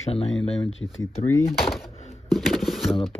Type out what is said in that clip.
911 GT3, another.